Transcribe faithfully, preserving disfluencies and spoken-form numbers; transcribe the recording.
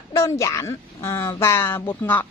Đơn giản và bột ngọt.